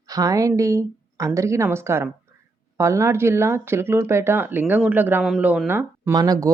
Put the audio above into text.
Hi అండి, అందరికీ నమస్కారం. పల్నాడు జిల్లా చిలకలూరుపేట లింగంగుంట్ల గ్రామంలో ఉన్న మన.